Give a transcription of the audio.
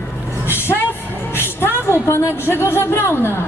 Szef sztabu pana Grzegorza Brauna.